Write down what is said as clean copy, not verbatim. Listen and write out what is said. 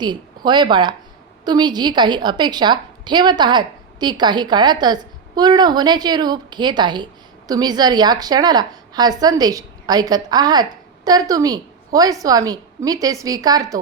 होय बाळा, तुम्ही जी काही अपेक्षा ठेवत आहात ती काही काळातच पूर्ण होण्याचे रूप घेत आहे. तुम्ही जर या क्षणाला हा संदेश ऐकत आहात तर तुम्ही होय स्वामी, मी ते स्वीकारतो.